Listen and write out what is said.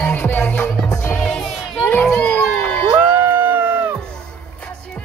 Baggy.